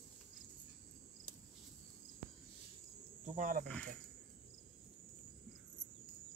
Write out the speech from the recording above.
तू पण आला पाहिजे.